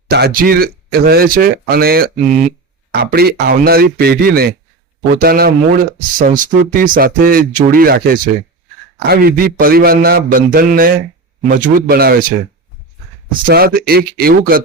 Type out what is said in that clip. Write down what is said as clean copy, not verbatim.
તાજી રહે છે અને આપણી આવનારી પેઢીને પોતાના મૂળ સંસ્કૃતિ સાથે જોડી રાખે છે. આ વિધિ પરિવારના બંધનને મજબૂત બનાવે છે. શ્રાદ્ધ એક એવું.